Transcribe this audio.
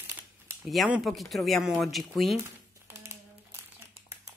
Vediamo un po' chi troviamo oggi qui.